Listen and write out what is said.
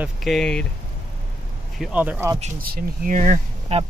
Liftgate, a few other options in here.